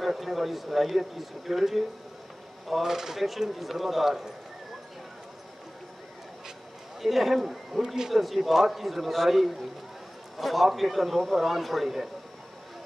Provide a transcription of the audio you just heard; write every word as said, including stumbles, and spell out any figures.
रखने वाली सलाहियत की सिक्योरिटी और प्रोटेक्शन की ज़िम्मेदार है। इन अहम मुल्की तनसीबात की ज़िम्मेदारी अब आपके कंधों पर आन पड़ी है।